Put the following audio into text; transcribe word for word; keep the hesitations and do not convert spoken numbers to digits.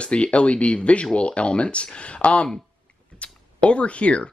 The L E D visual elements. Um, over here,